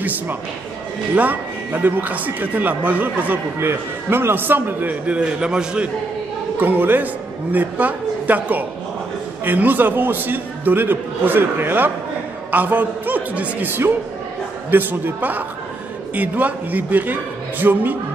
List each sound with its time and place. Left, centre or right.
1.1 s a man's voice: right
3.5 s a man's voice: right
5.0 s a man's voice: centre
6.6 s a man's voice: right
14.7 s a man's voice: right